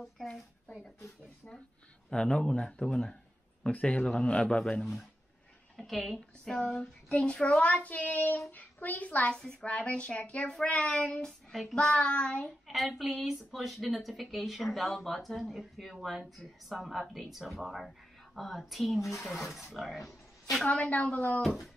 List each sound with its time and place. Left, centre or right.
0.0 s a woman's voice: centre
2.0 s speech: centre
5.8 s a woman's voice: centre
12.4 s a woman's voice: centre
20.7 s a woman's voice: centre
21.4 s a woman's voice: centre